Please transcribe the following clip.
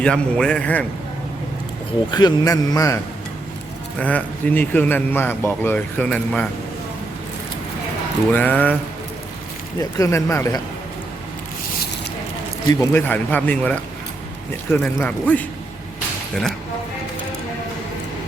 ยำหมูเนี่ยแห้ง โอ้โหเครื่องแน่นมาก นะฮะที่นี่เครื่องแน่นมากบอกเลย เครื่องแน่นมาก ดูนะ เนี่ยเครื่องแน่นมากเลยฮะ จริงผมเคยถ่ายเป็นภาพนิ่งไว้แล้ว เนี่ยเครื่องแน่นมากโอ้ย เดี๋ยวนะ